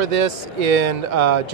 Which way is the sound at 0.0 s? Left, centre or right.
Right.